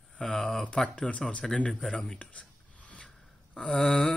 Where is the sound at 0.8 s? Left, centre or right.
Centre.